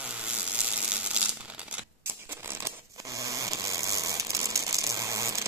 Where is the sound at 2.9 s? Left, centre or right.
Right.